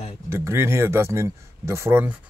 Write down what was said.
The green here, that means the front.